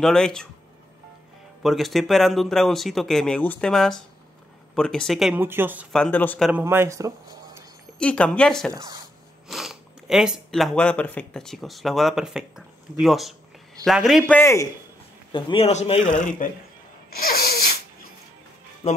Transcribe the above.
No lo he hecho. Porque estoy esperando un dragoncito que me guste más. Porque sé que hay muchos fans de los karmas maestros. Y cambiárselas. Es la jugada perfecta, chicos. La jugada perfecta. Dios. ¡La gripe! Dios mío, no se me ha ido la gripe. No.